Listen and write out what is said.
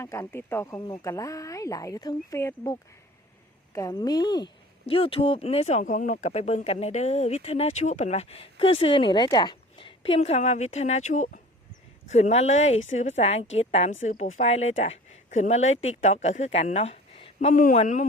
การติดต่อของนกก็หลายหลายทั้ง Facebook ก็มี YouTube ในส่องของนกก็ไปเบิ่งกันในเด้อวิทนาชุเพิ่นว่าคือซื้อนี่เลยจ้ะพิมพ์คำว่าวิทนาชุ ขึ้นมาเลยซื้อภาษาอังกฤษตามซื้อโปรไฟล์เลยจ้ะขึ้นมาเลย TikTok ก็คือกันเนาะมาม่วนมา